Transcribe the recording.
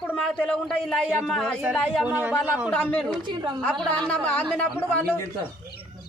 ఇప్పుడు మాకు తెలియకుండా ఇలా అయ్యమ్మ వాళ్ళు అప్పుడు అమ్మిరు. అప్పుడు అమ్మినప్పుడు వాళ్ళు.